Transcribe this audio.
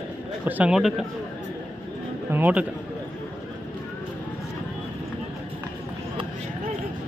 കുറച്ച് അങ്ങോട്ടേക്കാം, അങ്ങോട്ടേക്കാം.